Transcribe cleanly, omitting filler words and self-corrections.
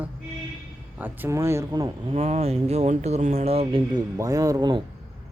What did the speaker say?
அச்சமாக இருக்கணும். ஆனால் எங்கேயோ வந்துட்டுக்கிறோமேடா அப்படின்ட்டு பயம் இருக்கணும்.